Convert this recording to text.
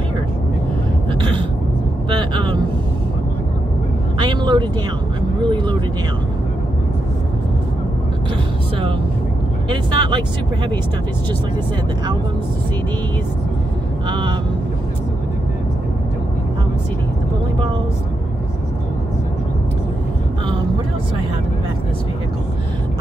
Tired. But I am loaded down. I'm really loaded down. So, and it's not like super heavy stuff. It's just, like I said, the albums, the CDs, album, CD, the bowling balls. What else do I have in the back of this vehicle?